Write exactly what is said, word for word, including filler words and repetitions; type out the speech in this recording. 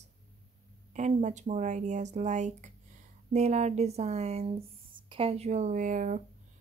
and much more ideas like nail art designs, casual wear.